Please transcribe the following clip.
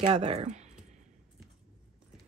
Together.